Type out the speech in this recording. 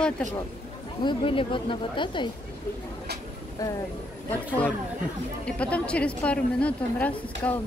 Того, мы были вот на вот этой платформе. И потом через пару минут он раз и сказал.